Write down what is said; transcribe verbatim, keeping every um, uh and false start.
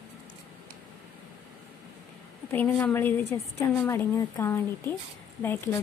അപ്പോൾ ഇനി നമ്മളിത് ജസ്റ്റ് ഒന്ന് മടങ്ങി നിൽക്കാൻ വേണ്ടിയിട്ട് ബാക്കിലോട്ട്.